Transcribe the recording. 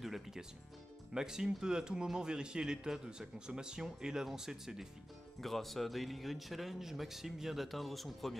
De l'application. Maxime peut à tout moment vérifier l'état de sa consommation et l'avancée de ses défis. Grâce à Daily Green Challenge, Maxime vient d'atteindre son premier